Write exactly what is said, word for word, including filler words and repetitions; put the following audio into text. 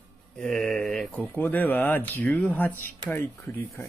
えー、ここではじゅうはちかい繰り返